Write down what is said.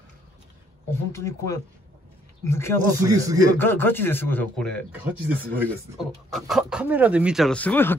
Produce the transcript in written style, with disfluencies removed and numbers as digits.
本当にこうやって抜け穴。すげえすげえ。ガチですごいですよ、これ。ガチですごいですね。カメラで見たらすごいはっ